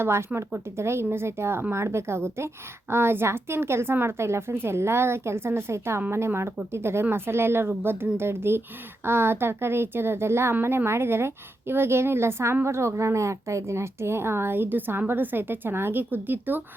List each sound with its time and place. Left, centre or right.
0.0 s a woman's voice: right